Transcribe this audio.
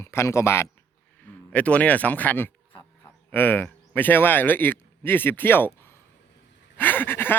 1,000 กว่าบาท ไอ้ตัวนี้สำคัญ ครับครับ เออ ไม่ใช่ว่าเหลืออีก20เที่ยว